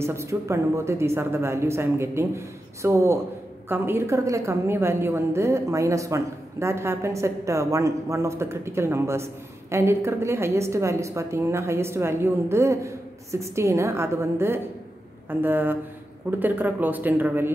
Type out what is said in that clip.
Substitute பண்ணும்போது these are the values I am getting. So இருக்கிறதுல கம்மி வேல்யூ வந்து -1, that happens at 1, one of the critical numbers. And இருக்கிறதுலே highest values பார்த்தீங்கன்னா, highest value வந்து 16. அது வந்து அந்த கொடுத்துருக்கிற க்ளோஸ்ட் இன்டர்வெல்.